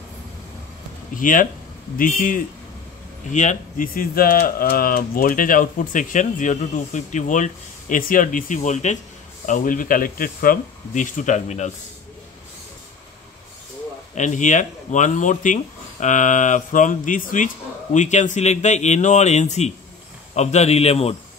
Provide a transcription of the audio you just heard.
Here this is the voltage output section, 0 to 250 volt AC or DC voltage will be collected from these two terminals. And here one more thing, from this switch we can select the NO or NC of the relay mode.